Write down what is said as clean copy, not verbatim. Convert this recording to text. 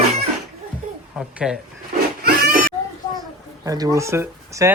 Okay, juice.